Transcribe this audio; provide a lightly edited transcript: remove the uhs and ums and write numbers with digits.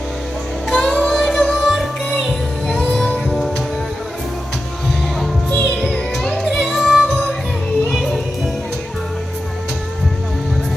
കാതോർക്കയോ.